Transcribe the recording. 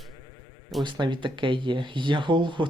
Ось навіть таке є. Я голодний.